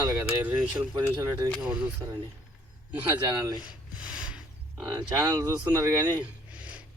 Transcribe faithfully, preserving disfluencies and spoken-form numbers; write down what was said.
కదా, ఇరవై నిమిషాలు, ముప్పై నిమిషాలు, రెండు నిమిషాలు ఎవరు చూస్తారండి మా ఛానల్ని? ఛానల్ చూస్తున్నారు కానీ.